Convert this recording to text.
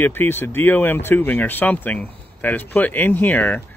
A piece of DOM tubing or something that is put in here.